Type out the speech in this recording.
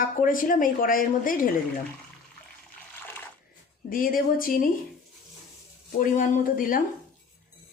পাক করেছিলাম এই কড়াইয়ের মধ্যেই ঢেলে দিলাম। দিয়ে দেব চিনি, পরিমাণ মতো দিলাম।